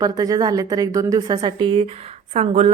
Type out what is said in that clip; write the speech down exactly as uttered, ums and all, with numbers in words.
त्याचे झाले तर एक दोन दिवसासाठी सांगोला.